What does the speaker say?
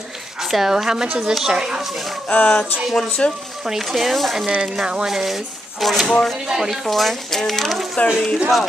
So how much is this shirt? 22. 22, and then that one is 44. 44. And 35.